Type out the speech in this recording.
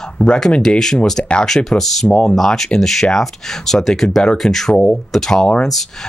Recommendation was to actually put a small notch in the shaft so that they could better control the tolerance.